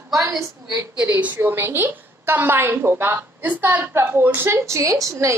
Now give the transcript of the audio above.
1:8 के रेशियो में ही कंबाइंड होगा, इसका प्रपोर्शन चेंज नहीं।